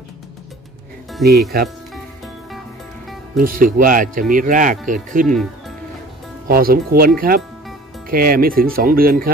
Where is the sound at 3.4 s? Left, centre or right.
Right.